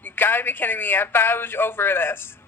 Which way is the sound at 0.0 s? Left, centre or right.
Left.